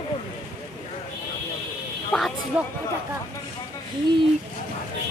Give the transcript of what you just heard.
5 লক্ষ টাকা।